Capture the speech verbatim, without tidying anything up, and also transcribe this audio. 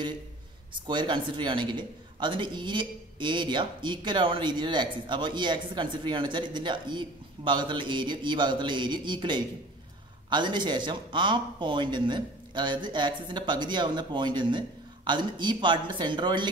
ഒരു square consider ചെയ്യുകയാണെങ്കിൽ അതിന്റെ ഈ ഏരിയ ഈക്വൽ ആവുന്ന രീതിയിലുള്ള ആക്സിസ്. അപ്പോൾ ഈ ആക്സിസ് കൺസിഡർ ചെയ്യുകയാണെന്ന് വെച്ചാൽ ഇതിന്റെ ഈ ഭാഗത്തുള്ള ഏരിയ ഈ ഭാഗത്തുള്ള ഏരിയ ഈക്വൽ ആയിരിക്കും. അതിനുശേഷം ആ പോയിന്റിൽ നിന്ന്, അതായത് ആക്സിസിന്റെ പകുതിയാവുന്ന പോയിന്റിൽ നിന്ന് അതിന് ഈ പാർട്ടിന്റെ സെൻട്രോയിഡിലേക്ക്.